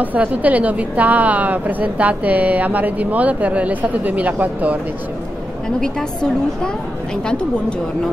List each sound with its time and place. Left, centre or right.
0.0 s a woman's voice: centre
5.8 s a woman's voice: centre